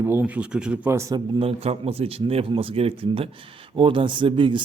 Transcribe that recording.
Olumsuz kötülük varsa bunların kalkması için ne yapılması gerektiğini de oradan size bilgi